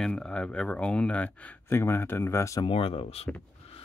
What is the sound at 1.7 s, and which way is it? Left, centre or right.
Speech, left.